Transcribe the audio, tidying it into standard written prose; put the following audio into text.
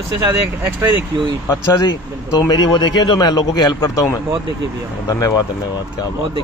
उससे शायद एक एक्स्ट्रा ही देखी होगी। अच्छा जी, तो मेरी वो देखिए जो मैं लोगों की हेल्प करता हूँ मैं। बहुत देखी भैया। धन्यवाद धन्यवाद, क्या बात। बहुत।